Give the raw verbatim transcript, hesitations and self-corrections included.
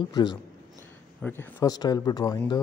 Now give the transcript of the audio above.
Prism. Okay, first I will be drawing the.